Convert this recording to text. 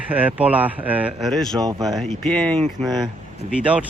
Pola ryżowe i piękny widoczek.